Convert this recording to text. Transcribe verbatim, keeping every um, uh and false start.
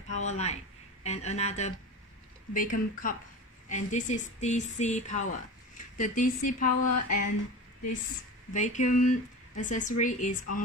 Power line and another vacuum cup, and this is D C power. The D C power and this vacuum accessory is only.